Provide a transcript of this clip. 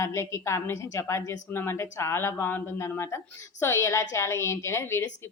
దాంట్లోకి కాంబినేషన్ చపాతీ చేసుకున్నామంటే చాలా బాగుంటుంది అనమాట. సో ఎలా చేయాలి ఏంటి అనేది వీడియో స్కిప్.